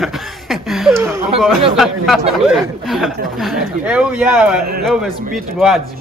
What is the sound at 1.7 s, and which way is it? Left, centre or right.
Speech, centre.